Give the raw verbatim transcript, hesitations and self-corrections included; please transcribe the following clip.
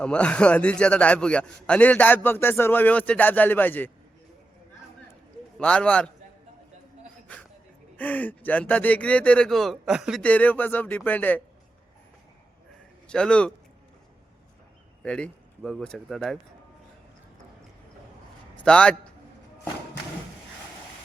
अनिलची आता डायप बघूया. अनिल, डायप बघताय सर्व व्यवस्थित डायप झाली पाहिजे. मार मार. जनता देख रही है तेरे को, अभी तेरे ऊपर सब डिपेंड है. चलो, रेडी. बघू शकता डायप. स्टार्ट.